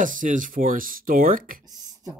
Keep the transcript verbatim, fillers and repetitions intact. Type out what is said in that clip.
S is for stork. Stork.